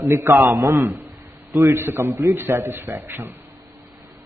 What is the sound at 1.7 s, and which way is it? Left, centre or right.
Speech, right.